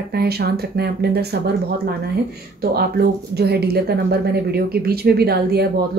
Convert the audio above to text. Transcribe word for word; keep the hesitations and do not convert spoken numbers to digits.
रखना है, शांत रखना है, अपने अंदर सब्र बहुत लाना है। तो आप लोग जो है डीलर का नंबर मैंने वीडियो के बीच में भी डाल दिया है, बहुत।